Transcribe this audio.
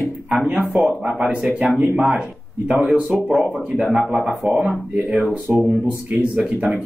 A minha foto, vai aparecer aqui a minha imagem. Então eu sou prova aqui na plataforma, eu sou um dos cases aqui também.